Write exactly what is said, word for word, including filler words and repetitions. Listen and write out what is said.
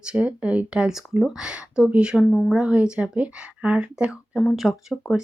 এই টাইলসগুলো, তো ভীষণ নোংরা হয়ে যাবে। আর দেখো কেমন চকচক করছে।